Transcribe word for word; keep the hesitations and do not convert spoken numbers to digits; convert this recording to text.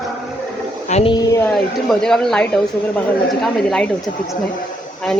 आणि अं, इथून बहुतेक आपण लाईट हाऊस वगैरे बघायला जायचे का, म्हणजे लाईट हाऊसचं फिक्स नाही. आणि.